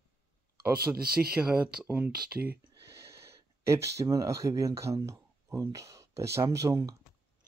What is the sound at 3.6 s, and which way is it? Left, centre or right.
Speech, right.